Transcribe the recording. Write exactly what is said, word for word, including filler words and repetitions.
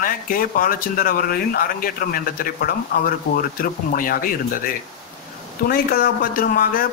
K Balachander அவர்களின் அரங்கேற்றம் என்ற திரைப்படம் அவருக்கு ஒரு திருப்பு முனையாக இருந்தது. துணை கதாபாத்திரமாக.